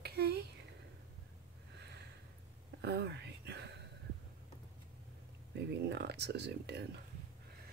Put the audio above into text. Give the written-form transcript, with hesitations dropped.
Okay. All right. Maybe not so zoomed in.